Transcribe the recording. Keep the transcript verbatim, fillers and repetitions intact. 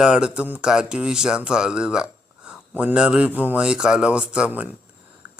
എല്ലായിടത്തും കാറ്റ് വീശാൻ സാധ്യത. മുന്നറിയിപ്പുമായി കാലാവസ്ഥാ മുൻ.